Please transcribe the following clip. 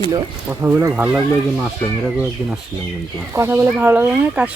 কথাগুলো ভালো লাগলো, এই জন্য আসলাম। এর আগেও একদিন আসছিলাম কিন্তু। কথা বলে ভালো লাগলো না কাজ।